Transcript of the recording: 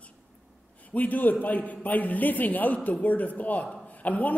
We do it by living out the Word of God. And one